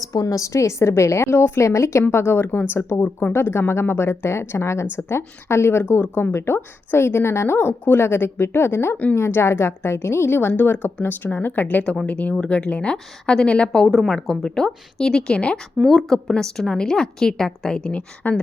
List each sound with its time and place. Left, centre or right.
0.0 s a woman's voice: left
2.0 s speech: left
3.0 s speech: left
3.3 s a woman's voice: left
12.0 s a woman's voice: left
13.8 s a woman's voice: centre
18.2 s speech: left